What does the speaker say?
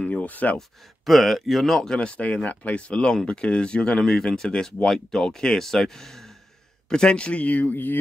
Yourself. But you're not going to stay in that place for long because you're going to move into this white dog here. So potentially you